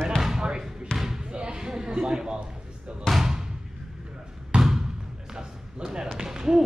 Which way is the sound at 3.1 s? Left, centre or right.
Left.